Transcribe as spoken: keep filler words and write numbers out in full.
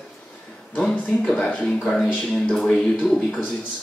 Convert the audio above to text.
Don't think about reincarnation in the way you do, because it's